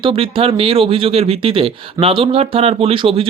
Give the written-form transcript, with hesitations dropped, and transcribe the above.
বৃদ্ধার মেয়ের অভিযোগের ভিত্তিতে নাদনঘাট থানার পুলিশ অভিযোগ।